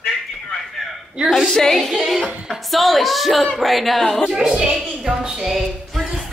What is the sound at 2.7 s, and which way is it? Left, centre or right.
Speech, centre.